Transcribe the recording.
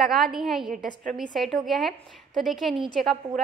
लगा दी हैं, ये डस्टर भी सेट हो गया है। तो देखिए नीचे का पूरा।